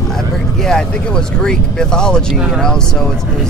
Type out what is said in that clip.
Yeah, I think it was Greek mythology, you know, so it was.